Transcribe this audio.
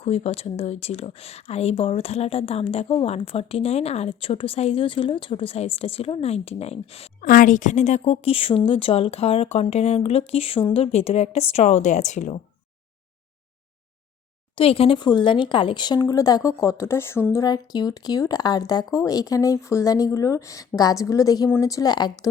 খুবই পছন্দ হয়েছিল। আর এই বড় থালাটার দাম দেখো 149, আর ছোটো সাইজও ছিল, ছোটো সাইজটা ছিল 99। আর এখানে দেখো কি সুন্দর জল খাওয়ার কন্টেনারগুলো, কি সুন্দর, ভেতরে একটা স্ট্র দেওয়া ছিল। তো এখানে ফুলদানি কালেকশনগুলো দেখো কতটা সুন্দর আর কিউট কিউট। আর দেখো এখানে এই ফুলদানিগুলোর গাছগুলো দেখে মনে হচ্ছিলো একদম।